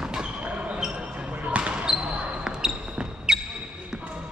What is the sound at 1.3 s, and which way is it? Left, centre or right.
Basketball bounce, right.